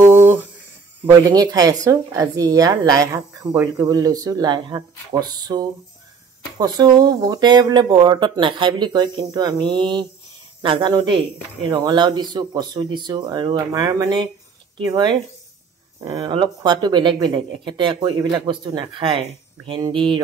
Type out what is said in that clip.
বইলিঙে খাই আছোঁ। আজি এয়া লাই শাক বইল কৰিবলৈ লৈছোঁ। লাই শাক, কচু। কচু বহুতে বোলে বৰতত নাখায় বুলি কয়, কিন্তু আমি নাজানো দেই। এই ৰঙালাও দিছোঁ, কচু দিছোঁ। আৰু আমাৰ মানে কি হয়, অলপ খোৱাটো বেলেগ বেলেগ। এখেতে আকৌ এইবিলাক বস্তু নাখায়, ভেন্দি।